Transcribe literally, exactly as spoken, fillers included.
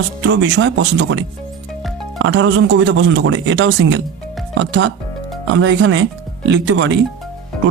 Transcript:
বিষয় পছন্দ করে। আঠারো জন কবিতা পছন্দ করে, এটাও সিঙ্গেল। অর্থাৎ আমরা এখানে লিখতে পারি।